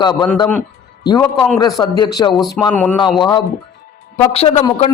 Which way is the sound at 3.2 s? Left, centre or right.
Centre.